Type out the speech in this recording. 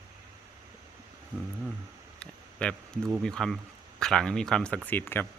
แบบดูมีความขลังมีความศักดิ์สิทธิ์ครับ